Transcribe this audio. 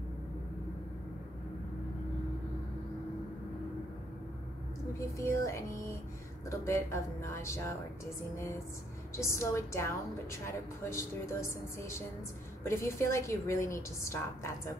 If you feel any little bit of nausea or dizziness, just slow it down, but try to push through those sensations. But if you feel like you really need to stop, that's okay.